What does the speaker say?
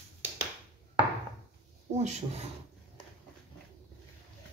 ونشوف.